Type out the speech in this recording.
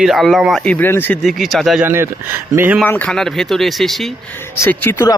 আল্লামা ইব্রাহিম সিদ্দিকী চাচা জানের মেহমান খানার ভেতরে এসেছি। সেই চিত্র।